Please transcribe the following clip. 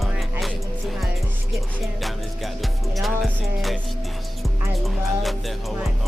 As you can see my description, it all says I love my